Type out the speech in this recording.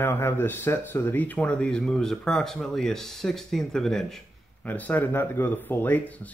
Now have this set so that each one of these moves approximately a 16th of an inch. I decided not to go the full eighth since